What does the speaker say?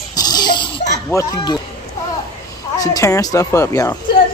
What you do? She tearing stuff up, y'all.